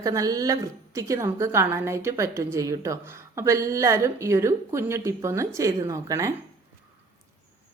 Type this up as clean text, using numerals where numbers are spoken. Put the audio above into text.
ഒക്കെ നല്ല വൃത്തിക്ക് നമുക്ക് കാണാനായിട്ട് പറ്റും ചെയ്യും കേട്ടോ. അപ്പോൾ എല്ലാവരും ഈ ഒരു കുഞ്ഞു ടിപ്പൊന്ന് ചെയ്ത് നോക്കണേ.